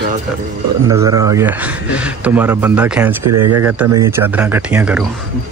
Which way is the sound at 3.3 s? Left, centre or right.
Right.